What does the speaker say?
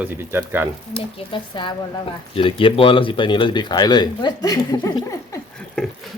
เราสิไปจัดการ แม่เก็บรักษาบ่แล้ววะ สิได้เก็บบ่เราสิไปนี่เราสิไปขายเลย เบิด